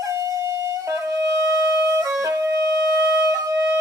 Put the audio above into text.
(no speech)